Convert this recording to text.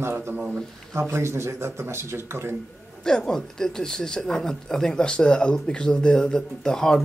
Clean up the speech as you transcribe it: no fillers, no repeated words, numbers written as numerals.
That at the moment. How pleasing is it that the message has got in? Yeah, well, I think that's because of the hard.